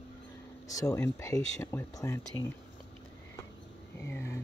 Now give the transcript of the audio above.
So impatient with planting. And